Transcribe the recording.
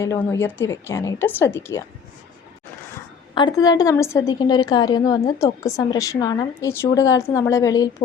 ഒന്ന് ഉയർത്തി വെക്കാനായിട്ട് ശ്രദ്ധിക്കുക. അടുത്തതായിട്ട് നമ്മൾ ശ്രദ്ധിക്കേണ്ട ഒരു കാര്യം എന്ന് പറഞ്ഞാൽ ത്വക്ക് സംരക്ഷണമാണ്. ഈ ചൂട് കാലത്ത് നമ്മൾ വെളിയിൽ